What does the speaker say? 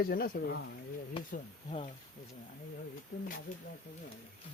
ना सगळं. हा, हिसून. हा. हिसून. आणि इथून माझं प्लॉट सगळं झालं.